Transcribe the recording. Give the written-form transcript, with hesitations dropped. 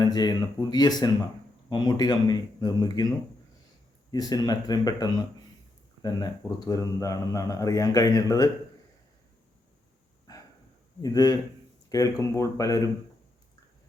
ചെയ്യുന്ന പുതിയ cinema Mammootty company നിർമ്മിക്കുന്നു. ഈ സിനിമ എത്രയും പെട്ടെന്ന് തന്നെ പുറത്തു വരുന്നതാണെന്നാണ് അറിയാൻ കഴിഞ്ഞിട്ടുള്ളത്. ഇത് കേൾക്കുമ്പോൾ പലരും